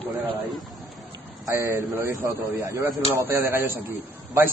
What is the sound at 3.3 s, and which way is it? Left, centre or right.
Speech, right.